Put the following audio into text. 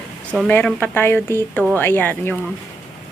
So, meron pa tayo dito. Ayan, yung